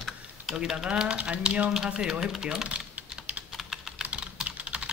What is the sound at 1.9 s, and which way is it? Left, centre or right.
Speech, centre.